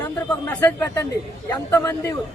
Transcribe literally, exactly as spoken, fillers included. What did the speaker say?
అందరికి ఒక మెసేజ్ పెట్టండి. ఎంతమంది.